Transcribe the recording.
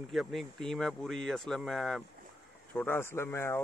उनकी अपनी टीम है पूरी, असलम है, छोटा असलम है।